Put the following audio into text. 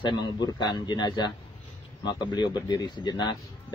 Saya menguburkan jenazah, maka beliau berdiri sejenak.